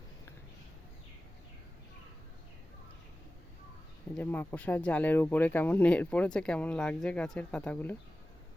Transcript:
এই যে মাকড়সার জালের উপরে কেমন নেড় পড়েছে, কেমন লাগছে গাছের পাতাগুলো।